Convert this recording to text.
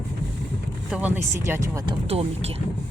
То вони сидять в домике.